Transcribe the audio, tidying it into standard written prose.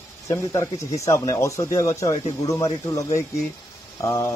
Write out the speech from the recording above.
ସେମିତି ତାର କିଛି ହିସାବ ନାହିଁ। ଔଷଧୀୟ ଗଛ ଏଠି ଗୁଡୁମାରିଠୁ ଲଗେଇକି।